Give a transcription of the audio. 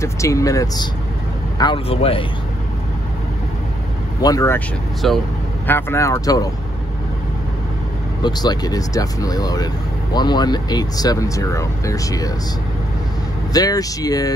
15 minutes out of the way. One direction. So half an hour total. Looks like it is definitely loaded. 11870. There she is. There she is.